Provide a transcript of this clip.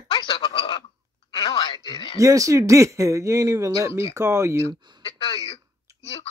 First of all, no, I didn't. Yes, you did. You ain't even let me call you. I tell you. You.